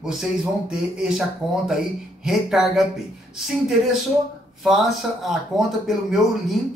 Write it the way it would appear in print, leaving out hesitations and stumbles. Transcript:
Vocês vão ter essa conta aí, RecargaPay. Se interessou, faça a conta pelo meu link.